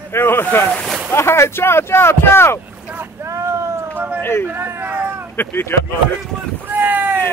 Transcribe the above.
Hey, all right, ciao, ciao, ciao. Hey. Yo.